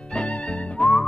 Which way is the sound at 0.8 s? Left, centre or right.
Centre.